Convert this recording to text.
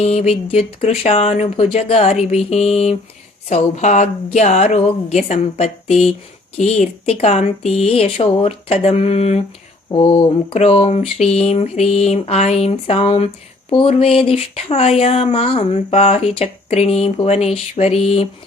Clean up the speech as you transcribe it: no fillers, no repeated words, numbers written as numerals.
विद्युत्कृशानुभुजगारिभिः सौभाग्यारोग्यसम्पत्ति कीर्तिकान्ति यशोऽर्थदम्। ॐ क्रों श्रीं ह्रीं ऐं सौं पूर्वेदिष्ठाय मां पाहि चक्रिणी भुवनेश्वरी।